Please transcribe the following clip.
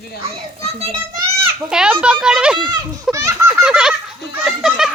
ए, पकड़.